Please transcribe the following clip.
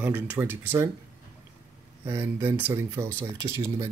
120%, and then setting failsafe, just using the menu.